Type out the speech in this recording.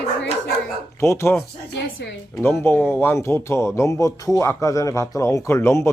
Her, sir. Daughter? Yes, sir. Number one daughter, number two 아까 전에 봤던 uncle, number.